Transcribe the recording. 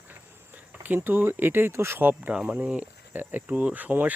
কিন্তু এটাই তো সব না, মানে একটু সময়।